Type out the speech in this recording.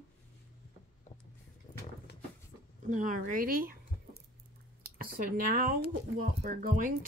Alrighty. So now what we're going